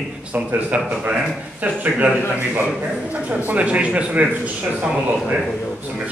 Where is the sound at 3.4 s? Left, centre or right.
Right.